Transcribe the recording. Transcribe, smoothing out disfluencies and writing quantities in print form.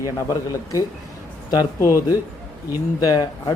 நபர்களுக்கு தற்போது இந்த.